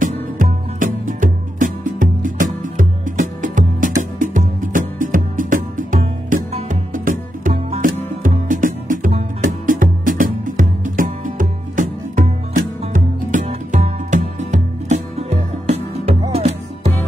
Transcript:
Yeah.